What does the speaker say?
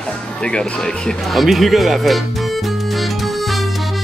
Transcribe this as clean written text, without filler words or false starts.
Det gør det så ikke. Og vi hygger i hvert fald.